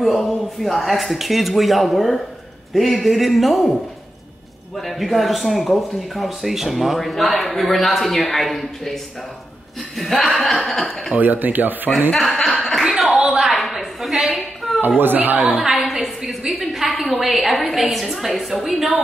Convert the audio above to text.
All over for you. I asked the kids where y'all were. They didn't know. Whatever. You guys are so engulfed in your conversation, Mom. We were not in your hiding place, though. Oh, y'all think y'all funny? We know all the hiding places, okay? I wasn't hiding. We know all the hiding places because we've been packing away everything in this place, so we know.